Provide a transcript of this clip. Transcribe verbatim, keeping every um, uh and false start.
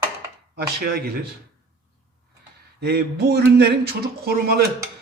Aşağıya gelir. E, bu ürünlerin çocuk korumalı.